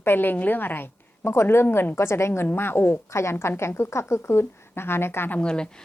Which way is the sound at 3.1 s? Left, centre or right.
Left.